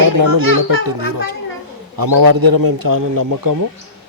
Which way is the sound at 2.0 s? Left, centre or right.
Right.